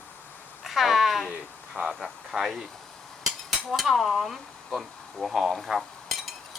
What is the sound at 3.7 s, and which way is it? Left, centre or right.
Speech, centre.